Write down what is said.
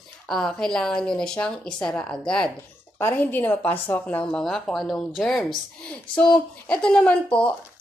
Kailangan nyo na siyang isara agad para hindi na mapasok ng mga kung anong germs. So, eto naman po,